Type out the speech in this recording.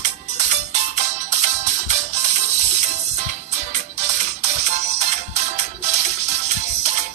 (no speech)